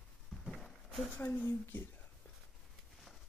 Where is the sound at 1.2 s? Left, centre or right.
Left.